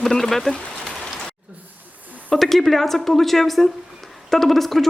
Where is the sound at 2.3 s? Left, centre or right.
Centre.